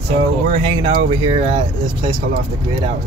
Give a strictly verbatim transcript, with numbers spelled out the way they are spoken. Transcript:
So cool. We're hanging out over here at this place called Off the Grid out.